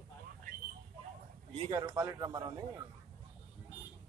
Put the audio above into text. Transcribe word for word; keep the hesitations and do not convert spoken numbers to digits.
ఈ గారు పాలెటి రామారావుని.